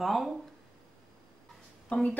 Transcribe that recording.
Pomidorową.